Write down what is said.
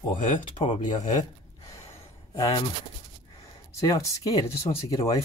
Or her, it's probably a her. So yeah, it's scared. It just wants to get away